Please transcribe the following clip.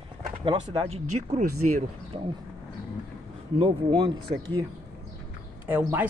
Velocidade de cruzeiro. Então, novo Onix aqui é o mais